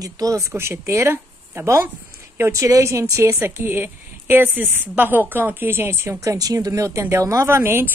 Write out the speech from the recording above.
De todas as crocheteiras, tá bom? Eu tirei, gente, esse aqui, esses barrocão aqui, gente, um cantinho do meu tendel novamente.